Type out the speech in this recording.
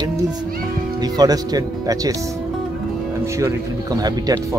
In these deforested patches, I'm sure it will become habitat for